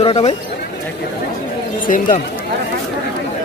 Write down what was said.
জোড়াটা ভাই সেম দাম।